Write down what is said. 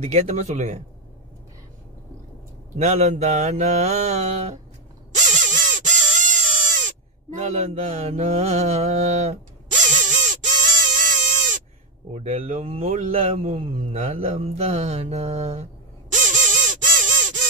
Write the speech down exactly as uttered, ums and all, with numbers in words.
இதுக்கேத்த மாதிரி சொல்லுங்க. நலந்தானா நலந்தானா, உடலும் உள்ளமும் நலம்தானா.